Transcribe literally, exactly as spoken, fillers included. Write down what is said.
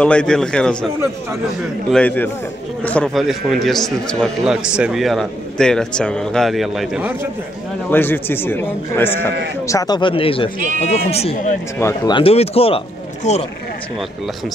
الله يدير الخير وصافي، الله يدير الخير. الخروف الاخوان ديال السلب تبارك الله كسابيه راه دايرة الثمن غالية، الله يدير الخير، الله يجيب تيسير، الله يسخر. شحال عطاو في هاد النعيجات؟ هادو خمسين. تبارك الله، عندهم يد كره كره. تبارك الله.